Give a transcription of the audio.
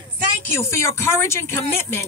Thank you for your courage and commitment.